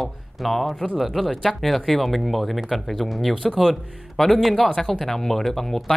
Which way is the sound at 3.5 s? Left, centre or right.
Centre.